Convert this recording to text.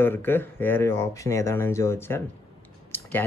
അവർക്ക് വേറെ ഓപ്ഷൻ ഏതാണെന്ന് ചോദിച്ചാൽ.